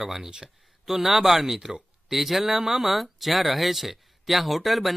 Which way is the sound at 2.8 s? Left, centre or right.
Centre.